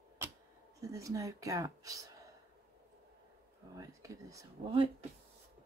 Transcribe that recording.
So there's no gaps. Right, let's give this a wipe.